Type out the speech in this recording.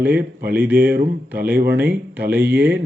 பழிதேறும் தலைவனைத் தலையே.